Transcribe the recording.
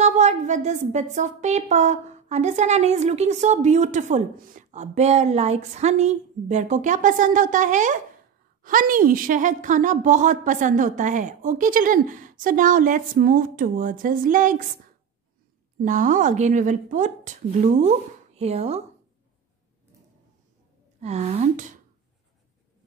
Covered with this bits of paper. Understand? And he is looking so beautiful. A bear likes honey. Bear को क्या पसंद होता है? Honey, शहद खाना बहुत पसंद होता है। Okay children, so now let's move towards his legs. Now again we will put glue here and